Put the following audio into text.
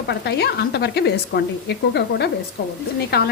పడతాయో అంతవరకే వేసుకోండి, ఎక్కువగా కూడా వేసుకోవద్దు. నీకు.